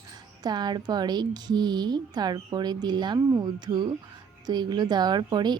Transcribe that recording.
তারপরে ঘি, তারপরে দিলাম মধু। তো এগুলো দেওয়ার পরে।